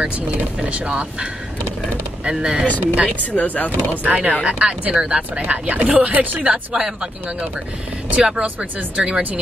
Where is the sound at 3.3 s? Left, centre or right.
Left.